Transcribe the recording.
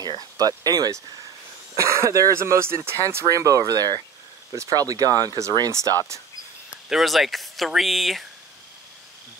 Here. But anyways, there is a most intense rainbow over there, but it's probably gone because the rain stopped. There was like three